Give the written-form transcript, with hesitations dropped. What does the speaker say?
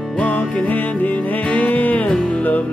Walking hand in hand, love.